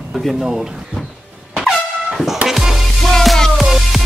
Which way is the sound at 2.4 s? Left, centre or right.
Centre.